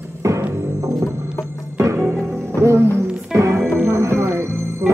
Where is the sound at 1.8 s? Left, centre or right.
Right.